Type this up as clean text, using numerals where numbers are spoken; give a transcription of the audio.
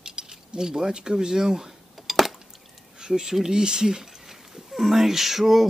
У батька взяв. Щось у лісі знайшов.